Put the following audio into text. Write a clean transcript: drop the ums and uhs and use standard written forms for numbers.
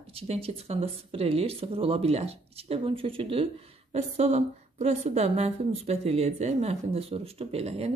2-dən 2 çıxanda 0 eləyir, 0 ola bilər. 2 də bunun köküdür. Və salam, burası da mənfi müsbət eləyəcək. Mənfini də soruşdu belə. Yəni